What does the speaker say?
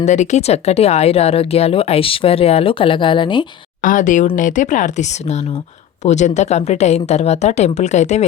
అందరికీ చక్కటి ఆయురారోగ్యాలు ఐశ్వర్యాలు కలగాలని ఆ దేవుడిని అయితే ప్రార్థిస్తున్నాను. పూజ అంతా కంప్లీట్ అయిన తర్వాత టెంపుల్కి అయితే.